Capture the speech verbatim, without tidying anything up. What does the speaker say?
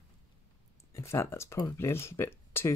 In fact, that's probably a little bit too